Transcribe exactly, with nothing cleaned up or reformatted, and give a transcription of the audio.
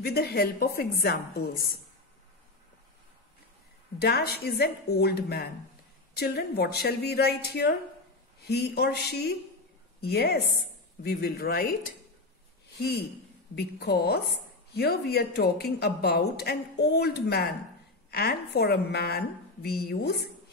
With the help of examples. Dash is an old man. Children, what shall we write here? He or she? Yes, we will write he, because here we are talking about an old man, and for a man we use